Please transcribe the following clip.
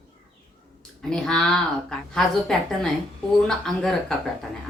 आणि हा जो पॅटर्न आहे पूर्ण अंगरखा पॅटर्न आहे.